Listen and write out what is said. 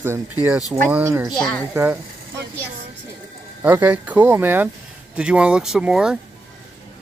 Then PS1 or something like that? Or PS2. Okay, cool, man. Did you want to look some more?